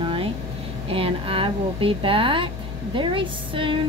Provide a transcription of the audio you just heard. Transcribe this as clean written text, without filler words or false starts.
Night, and I will be back very soon.